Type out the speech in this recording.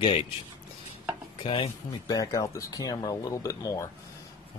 Gauge. Okay, let me back out this camera a little bit more.